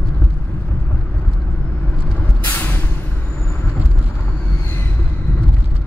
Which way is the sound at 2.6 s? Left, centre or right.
Left.